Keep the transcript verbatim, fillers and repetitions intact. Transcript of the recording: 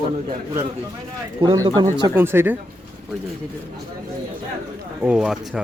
পুরান কি? পুরান দোকান হচ্ছে কোন সাইডে? ওই যে। ও আচ্ছা।